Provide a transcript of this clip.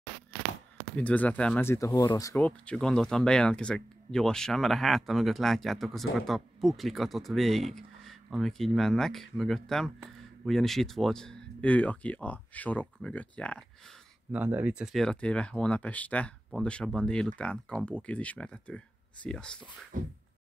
Üdvözletem, ez itt a Horroszkóp, csak gondoltam, bejelentkezek gyorsan, mert a hátam mögött látjátok azokat a puklikat ott végig, amik így mennek mögöttem, ugyanis itt volt ő, aki a sorok mögött jár. Na, de viccet félretéve, holnap este, pontosabban délután kampókéz ismertető. Sziasztok!